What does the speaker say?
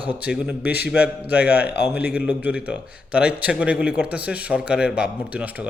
হচ্ছে, এগুলো বেশিরভাগ জায়গায় আওয়ামী লীগের লোক জড়িত। তারা ইচ্ছা করে এগুলি করতেছে সরকারের ভাবমূর্তি নষ্ট করার।